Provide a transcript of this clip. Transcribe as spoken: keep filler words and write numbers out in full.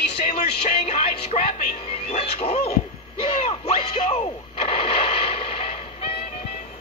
Sailor Shanghai Scrappy. Let's go. Yeah, let's go.